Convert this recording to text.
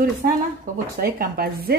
Nzuri sana. Kwa hivyo tutaweka mbaazi.